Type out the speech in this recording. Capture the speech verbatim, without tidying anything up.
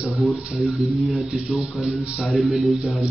ہور ساری دنیا چ جو قانون سارے مینوں جاندے۔